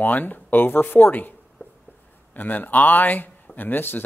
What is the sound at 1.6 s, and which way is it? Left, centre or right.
Writing, left.